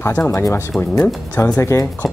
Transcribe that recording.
가장 많이 마시고 있는 전 세계.